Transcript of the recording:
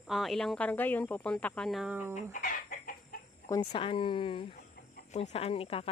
Ilang karga yun, pupunta ka ng kung saan.